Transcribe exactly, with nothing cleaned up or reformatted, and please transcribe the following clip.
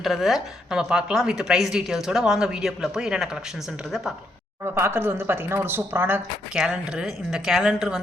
நம்ம பார்க்கலாம் with price டீட்டெயில்ஸோட. வாங்க, வீடியோக்குள்ளே போய் என்னென்ன கலெக்ஷன்ஸ்ன்றதை பார்க்கலாம். நம்ம பார்க்குறது வந்து பார்த்திங்கன்னா ஒரு சூப்பரான கேலண்டரு. இந்த கேலண்டர் வந்து.